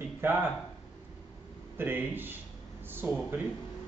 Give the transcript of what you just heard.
Ficar 3 sobre